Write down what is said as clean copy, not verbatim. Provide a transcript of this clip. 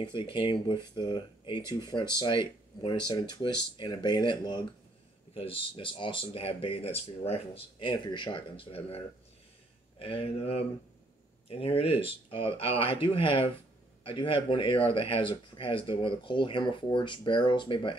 Thankfully, it came with the A2 front sight, 1 in 7 twist, and a bayonet lug, because that's awesome to have bayonets for your rifles and for your shotguns for that matter. And here it is. I do have one AR that has the one of the cold hammer forged barrels made by